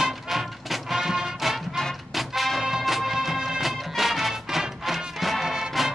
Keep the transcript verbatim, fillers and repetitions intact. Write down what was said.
(no speech)